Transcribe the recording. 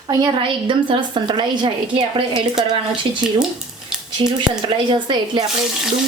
અહીંયા રાઈ એકદમ સરસ સંતળાઈ જાય એટલે આપણે એડ કરવાનું છે જીરું. જીરું સંતળાઈ જશે એટલે આપણે ડુંગળી.